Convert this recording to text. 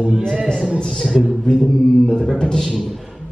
Yes. The rhythm of the repetition.